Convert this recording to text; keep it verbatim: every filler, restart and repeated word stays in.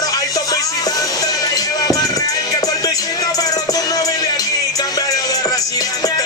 Altos visitantes, la lleva más real que tu visita, pero tú no vives aquí, cámbialo de residente.